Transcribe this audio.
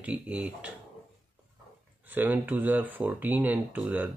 8. 7 2s are 14 and 2s are.